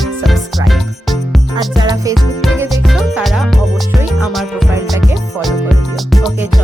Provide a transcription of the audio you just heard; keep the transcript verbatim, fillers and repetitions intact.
Subscribe. আর যারা Facebook থেকে দেখছো, তারা অবশ্যই আমার প্রোফাইলটাকে ফলো করে দিও। ওকে।